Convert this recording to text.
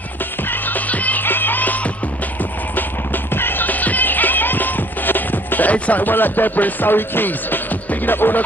The inside one like Deborah and Surrey Quays. Picking up all the